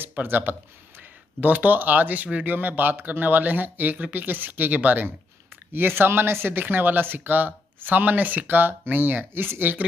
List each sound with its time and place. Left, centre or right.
0.0 s speech: right
5.7 s speech: right